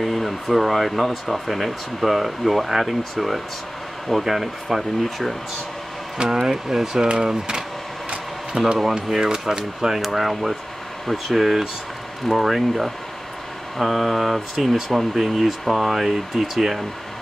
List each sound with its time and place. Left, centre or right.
0.0 s speech: centre